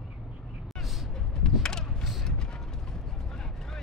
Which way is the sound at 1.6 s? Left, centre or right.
Centre.